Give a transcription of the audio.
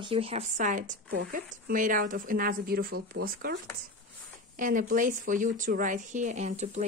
Here we have side pocket made out of another beautiful postcard and a place for you to write here and to